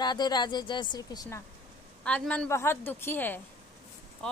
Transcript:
राधे राधे, जय श्री कृष्णा। आज मन बहुत दुखी है।